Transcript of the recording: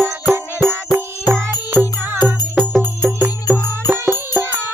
लगन लगी हरि नाम की। इनको नैया।